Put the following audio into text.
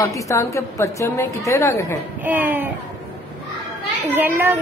पाकिस्तान के परचम में कितने रंग हैं? येलो।